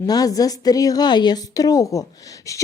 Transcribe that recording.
Нас застерігає строго, що